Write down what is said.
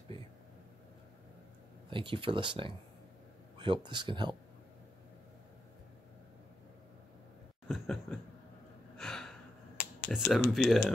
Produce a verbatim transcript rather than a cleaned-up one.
Be. Thank you for listening. We hope this can help. It's seven p m.